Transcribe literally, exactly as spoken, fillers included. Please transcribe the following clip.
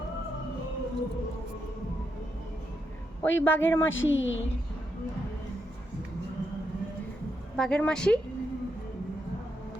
ওই বাঘের মাসি, বাঘের মাসি।